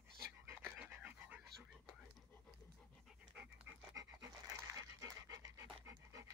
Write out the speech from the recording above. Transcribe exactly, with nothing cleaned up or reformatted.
See what I got here for you, sweetie pie.